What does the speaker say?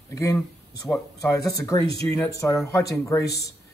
Again, so that's a greased unit, so high temp grease.